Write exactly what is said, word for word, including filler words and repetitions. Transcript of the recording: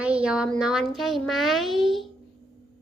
ไม่ยอมนอนใช่ไหม